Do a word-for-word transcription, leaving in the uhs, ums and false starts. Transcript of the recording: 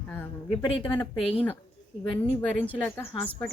విపరీతమైన పెయిన్, ఇవన్నీ భరించలేక హాస్పిటల్.